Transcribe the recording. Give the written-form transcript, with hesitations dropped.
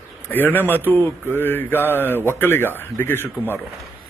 ಎರಡನೇ ಮಾತು, ಈಗ ಒಕ್ಕಲಿಗ ಡಿ.ಕೆ. ಶಿವಕುಮಾರ್.